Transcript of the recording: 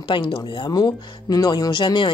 Campagne dans le hameau, nous n'aurions jamais.